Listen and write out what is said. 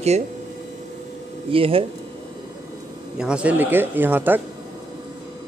के ये है, यहाँ से लेके यहाँ तक।